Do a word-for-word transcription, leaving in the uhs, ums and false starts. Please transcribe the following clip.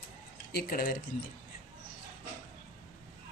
ఇక్కడ పెరిగింది.